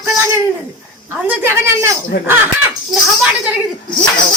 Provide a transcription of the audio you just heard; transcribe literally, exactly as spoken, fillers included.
ఒక్కదాన్నే నిన్నది. అందరు జగన్ అన్నారు. ఆహా, నా మాట జరిగింది.